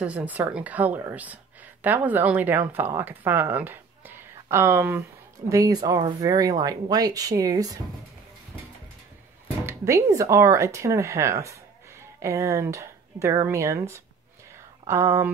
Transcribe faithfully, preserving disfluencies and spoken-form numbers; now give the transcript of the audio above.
In certain colors. That was the only downfall I could find. Um, these are very lightweight shoes. These are a ten and a half, and they're men's. Um,